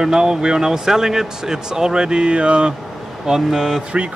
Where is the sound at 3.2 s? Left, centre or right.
Centre.